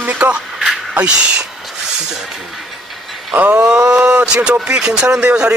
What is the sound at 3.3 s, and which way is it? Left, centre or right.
Speech, right.